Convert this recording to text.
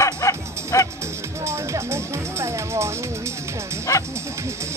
Jaj, de okos feje van, úristen!